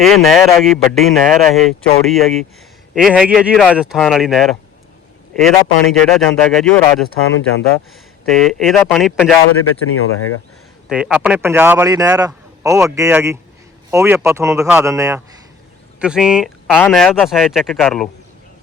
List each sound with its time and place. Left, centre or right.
0.0 s speech: centre
8.2 s speech: centre
9.6 s speech: left
10.8 s a man's voice: centre